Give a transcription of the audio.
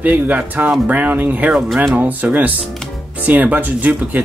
Big, we got Tom Browning, Harold Reynolds. So we're going to see a bunch of duplicates.